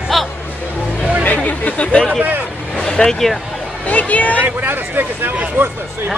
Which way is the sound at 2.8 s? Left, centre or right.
Centre.